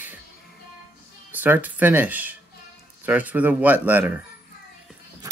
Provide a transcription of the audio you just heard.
Start to finish. Starts with a what letter?